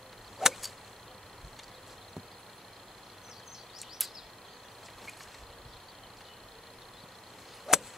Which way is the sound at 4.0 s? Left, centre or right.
Centre.